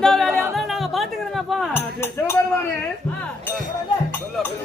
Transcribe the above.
வேலையா இருந்தாலும் நாங்க பாத்துக்கிறோங்கப்பா. சிவபெருமானே.